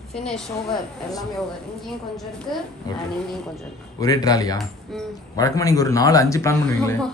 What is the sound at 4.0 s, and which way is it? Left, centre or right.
A woman's voice, centre.